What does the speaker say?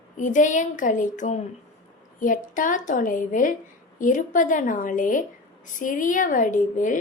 இதயங்களிக்கும். எட்டாத் தொலைவில் இருப்பதனாலே சிறிய வடிவில்.